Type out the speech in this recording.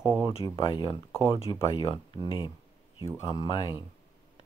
Called you by your name, you are mine.